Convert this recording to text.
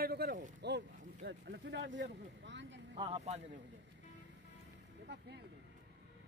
रुको रहो। ओ लक्ष्मी नारायण भैया रुको। हाँ, 5 जने हो जाए। फेंक दो।